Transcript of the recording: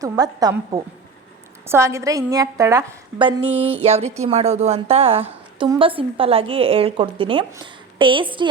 ತುಂಬ ತಂಪು. ಸೊ ಹಾಗಿದ್ರೆ ಇನ್ಯಾಕೆ ತಡ, ಬನ್ನಿ ಯಾವ ರೀತಿ ಮಾಡೋದು ಅಂತ ತುಂಬ ಸಿಂಪಲ್ಲಾಗಿ ಹೇಳ್ಕೊಡ್ತೀನಿ. ಟೇಸ್ಟಿ.